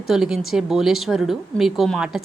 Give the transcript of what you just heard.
తొలగించే బోలేశ్వరుడు మీకో మాట.